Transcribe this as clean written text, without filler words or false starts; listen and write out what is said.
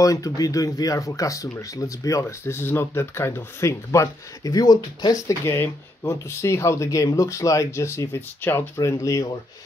Going to be doing VR for customers, let's be honest. This is not that kind of thing. But if you want to test the game, you want to see how the game looks like, just see if it's child friendly or